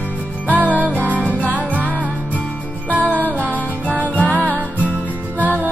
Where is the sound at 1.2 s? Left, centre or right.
Right.